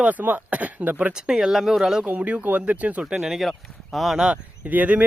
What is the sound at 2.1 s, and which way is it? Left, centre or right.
Speech, right.